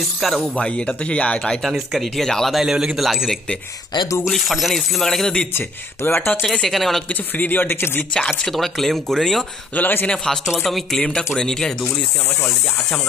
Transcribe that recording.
স্কার, ও ভাই এটা তো সেই টাইটান স্কারই, ঠিক আছে, আলাদাই লেভেলে কিন্তু লাগছে দেখতে। তাই দুগুলি শটগানের স্ক্রিন বাগড়া কিন্তু দিচ্ছে। তো ব্যাপারটা হচ্ছে গাইস এখানে অনেক কিছু ফ্রি রিওয়ার্ড দেখছে দিচ্ছে, আজকে তোমরা ক্লেম করে নিও। চলো গাইস এখানে first of all তো আমি ক্লেমটা করে নিই, ঠিক আছে। দুগুলি স্ক্রিন আমার কাছে অলরেডি আছে, আমার।